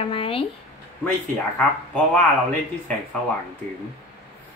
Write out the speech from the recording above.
ไหม ไม่เสียครับ เพราะว่าเราเล่นที่แสงสว่างถึง